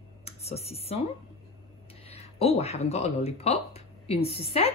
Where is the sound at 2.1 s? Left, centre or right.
Centre.